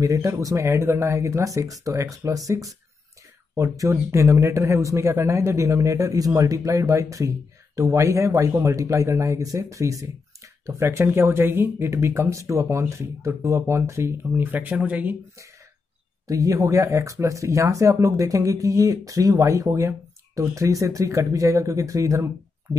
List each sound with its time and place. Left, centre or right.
0.0 s speech: right
14.3 s speech: right
16.3 s speech: right